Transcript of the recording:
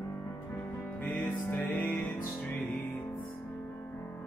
Beer-stained streets.